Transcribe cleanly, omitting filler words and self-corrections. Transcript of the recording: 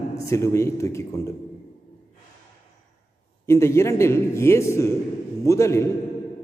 சிலுவையை தூக்கி கொண்டு. இந்த இரண்டில் இயேசு முதலில்